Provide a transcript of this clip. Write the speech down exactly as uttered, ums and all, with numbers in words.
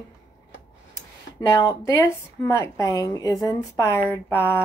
Now, this mukbang is inspired by